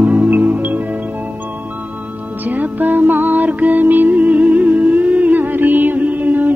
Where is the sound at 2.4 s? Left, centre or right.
Right.